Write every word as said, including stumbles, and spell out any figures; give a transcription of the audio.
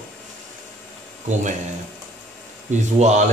Come visuale.